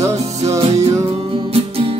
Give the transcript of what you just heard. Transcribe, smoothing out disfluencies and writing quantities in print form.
없었어요.